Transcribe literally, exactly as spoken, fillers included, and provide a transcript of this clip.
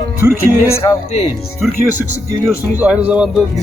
Türkiye'ye Biz halk değiliz. Türkiye'ye sık sık geliyorsunuz. Aynı zamanda.